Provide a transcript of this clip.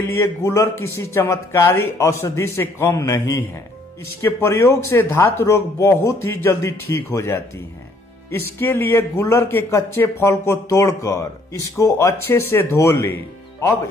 लिए गूलर किसी चमत्कारी औषधि से कम नहीं है। इसके प्रयोग से धातु रोग बहुत ही जल्दी ठीक हो जाती हैं। इसके लिए गूलर के कच्चे फल को तोड़कर इसको अच्छे से धो ले। अब।